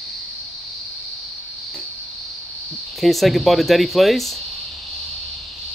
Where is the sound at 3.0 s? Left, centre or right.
Centre.